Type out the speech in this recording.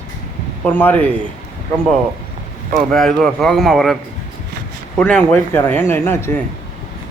ஒரு மாதிரி ரொம்ப இது சோகமாக வர்றது. உடனே அவங்க ஒய்ஃப் கேட்குறாங்க, ஏங்க என்னாச்சு?